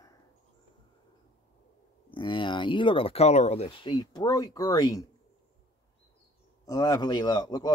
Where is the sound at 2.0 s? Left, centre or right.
Left.